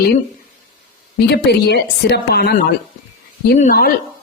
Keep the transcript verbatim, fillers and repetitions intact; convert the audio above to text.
மிகப்பெரிய சிறப்பான நாள். இந்நாள்.